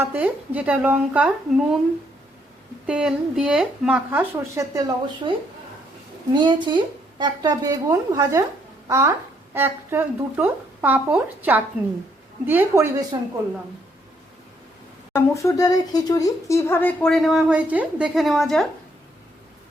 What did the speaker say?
হাতে যেটা লঙ্কা, নুন, তেল দিয়ে মাখা, সর্ষের তেল অবশ্যই নিয়েছি, একটা বেগুন ভাজা আর একটা দুটো পাঁপড় চাটনি দিয়ে পরিবেশন করলাম। মুসুর ডালের খিচুড়ি কিভাবে করে নেওয়া হয়েছে দেখে নেওয়া যাক।